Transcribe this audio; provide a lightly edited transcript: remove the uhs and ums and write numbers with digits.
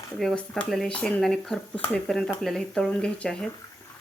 व्यवस्थित आपल्याला हे शेंगदाणे खरपूस होईपर्यंत आपल्याला हे तळून घ्यायचे आहेत.